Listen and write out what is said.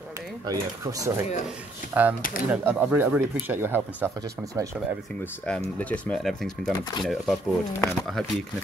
Oh yeah, of course. Sorry. Yeah. You know, I really appreciate your help and stuff. I just wanted to make sure that everything was legitimate and everything's been done, you know, above board. I hope you can.